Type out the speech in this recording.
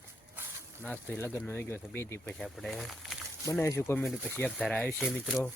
નાસ્તો લગ્નમાં આવી ગયો તો 2 દી પછી આપણે બનાવીશું કોમેડી, પછી એક ધારા આવશે મિત્રો.